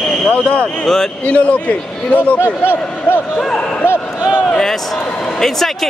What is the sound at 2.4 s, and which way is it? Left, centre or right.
Speech, left.